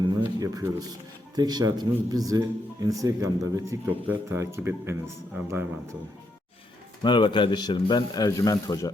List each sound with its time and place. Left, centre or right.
0.0 s a sound: centre
1.4 s speech: centre
7.0 s speech: left